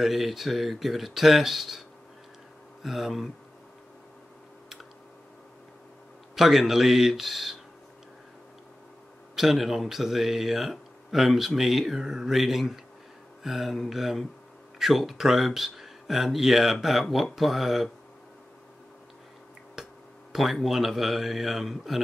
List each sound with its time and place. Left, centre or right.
0.0 s speech: centre
6.3 s speech: centre
9.3 s speech: centre
20.3 s speech: centre